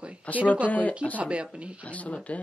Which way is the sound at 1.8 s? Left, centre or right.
Left.